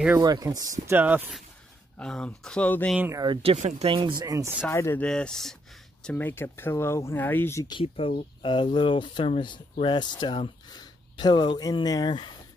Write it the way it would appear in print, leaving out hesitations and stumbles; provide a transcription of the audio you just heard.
Here where I can stuff clothing or different things inside of this to make a pillow. Now I usually keep a little Thermarest pillow in there.